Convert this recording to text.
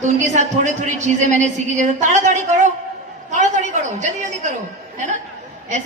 तो उनके साथ थोड़े थोड़ी चीजें मैंने सीखी, जैसे ताड़ाताड़ी करो, ताड़ाताड़ी करो, जल्दी जल्दी करो, है ना।